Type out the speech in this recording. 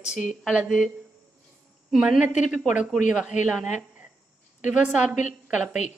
அல்லது மண்ணை திருப்பி போடக்கூடிய வகையிலான ரிவர்சார்பில் கலப்பை.